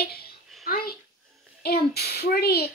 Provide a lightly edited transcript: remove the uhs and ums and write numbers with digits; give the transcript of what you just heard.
I am pretty